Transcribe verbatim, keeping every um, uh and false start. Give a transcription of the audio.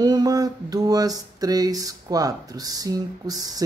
Uma, duas, três, quatro, cinco, seis.